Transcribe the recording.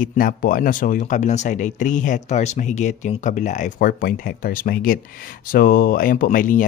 Gitna po, ano, so yung kabilang side ay 3 hectares mahigit, yung kabila ay 4 hectares mahigit. So ayan po, may linya.